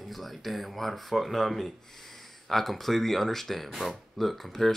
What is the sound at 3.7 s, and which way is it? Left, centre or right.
Speech, centre.